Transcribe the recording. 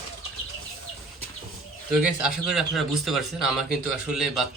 তো গাইস, আশা করি আপনারা বুঝতে পারছেন আমার কিন্তু আসলে বাচ্চা।